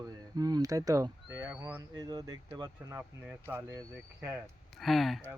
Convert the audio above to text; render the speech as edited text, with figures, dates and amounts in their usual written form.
হুম, তাই তো। এখন এই যে দেখতে পাচ্ছেন আপনি চালে যে খ্যার। হ্যাঁ।